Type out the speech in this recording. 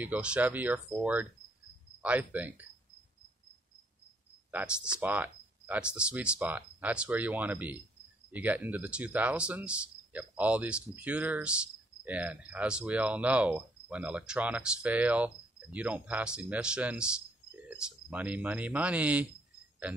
You go Chevy or Ford, I think that's the spot. That's the sweet spot. That's where you want to be. You get into the 2000s, you have all these computers, and as we all know, when electronics fail and you don't pass emissions, it's money, money, money. And